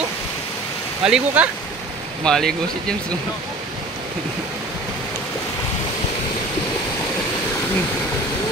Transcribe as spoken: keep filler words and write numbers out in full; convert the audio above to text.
Maligo ka? Maligo si James.